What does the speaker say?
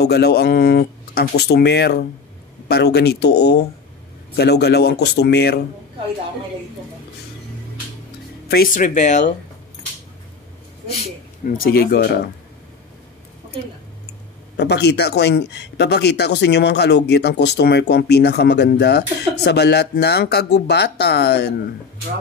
Galaw ang customer. Paro ganito oh. Galaw-galaw ang customer. Face reveal. Sige, Gora. Okay lang. Papakita ko sa inyo mga kalugit ang customer ko ang pinakamaganda sa balat ng kagubatan.